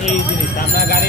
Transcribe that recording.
এই জিনিসটা আপনার গাড়ি।